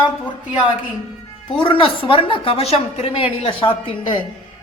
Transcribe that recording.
பூர்த்தியாகி பூர்ண சுவர்ண கவசம் திருமேனில சாத்திண்டு.